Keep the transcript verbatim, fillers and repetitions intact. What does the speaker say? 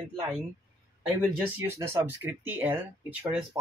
Line, I will just use the subscript T L, which corresponds